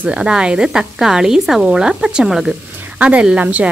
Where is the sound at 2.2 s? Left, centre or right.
Centre.